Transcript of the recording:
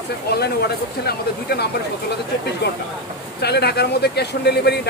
অনলাইনে অর্ডার করছেন, আমাদের দুইটা নাম্বারে সচল আছে 24 ঘন্টা। চাইলে ঢাকার মধ্যে cash on delivery.